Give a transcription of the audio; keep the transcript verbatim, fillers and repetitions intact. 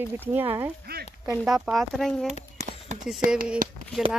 बिटियां हैं, कंडा पात रही हैं, जिसे भी जला।